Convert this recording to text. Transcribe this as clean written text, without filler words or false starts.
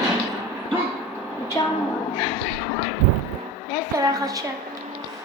Uçağım var. Neyse, ben kaçıyorum.